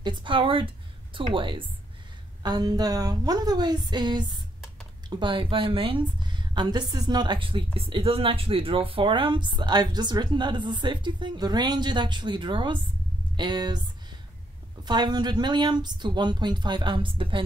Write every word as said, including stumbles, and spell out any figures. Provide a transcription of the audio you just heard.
It's powered two ways, and uh, one of the ways is by via mains, and this is not actually, it doesn't actually draw four amps. I've just written that as a safety thing. The range it actually draws is five hundred milliamps to one point five amps, depending.